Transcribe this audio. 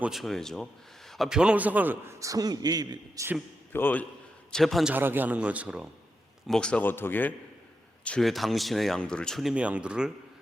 고쳐야죠. 변호사가 재판 잘하게 하는 것처럼 목사가 어떻게 주의 당신의 양들을, 주님의 양들을